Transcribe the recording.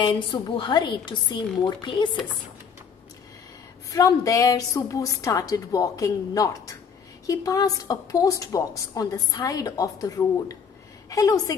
Then Subbu hurried to see more places. From there, Subbu started walking north. He passed a post box on the side of the road. Hello,